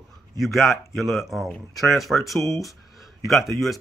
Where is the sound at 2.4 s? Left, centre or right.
Left.